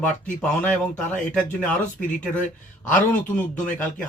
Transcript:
বাড়তি পাওনা এবং তারা এটার জন্য আরও স্পিরিটেড হয়ে আরও নতুন উদ্যমে কালকে।